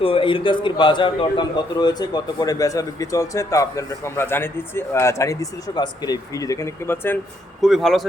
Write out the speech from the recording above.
তো এই আজকের বাজার দরদাম কত রয়েছে, কত করে বেচা বিক্রি চলছে তা আপনাদের দর্শক আমরা জানিয়ে দিচ্ছি দর্শক আজকের এই ভিডিও দেখে দেখতে পাচ্ছেন খুবই ভালো।